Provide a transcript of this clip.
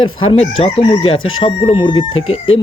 ফার্মে যত মুরগি আছে সবগুলো মুরগির থেকে এই